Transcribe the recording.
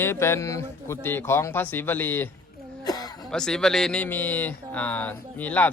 นี่เป็นกุฏิของพระศรีวลี พระศรีวลีนี่มีลาภ